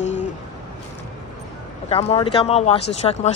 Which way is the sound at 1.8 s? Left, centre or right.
Centre.